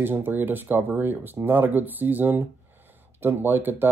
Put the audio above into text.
Season 3 of Discovery. It was not a good season. Didn't like it that